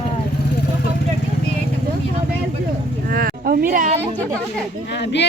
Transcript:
હવે મીરા, આ મૂકી દે. બે.